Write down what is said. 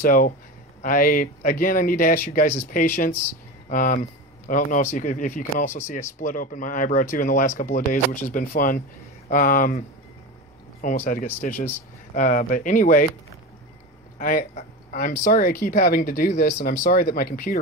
So, I need to ask you guys' patience. I don't know if you can also see I split open my eyebrow too in the last couple of days, which has been fun. Almost had to get stitches. But anyway, I'm sorry I keep having to do this, and I'm sorry that my computer